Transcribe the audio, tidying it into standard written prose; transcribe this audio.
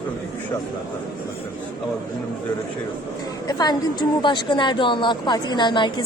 Bugünkü şartlarda bakarız. Ama günümüzde öyle bir şey yok. Efendim, dün Cumhurbaşkanı Erdoğan'la AK Parti Genel Merkez